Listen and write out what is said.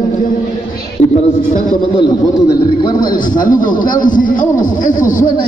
Y para los que están tomando la foto del recuerdo, el saludo, claro que sí, vámonos, esto suena.